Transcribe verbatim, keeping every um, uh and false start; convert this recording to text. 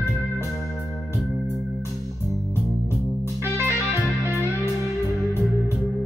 (no speech)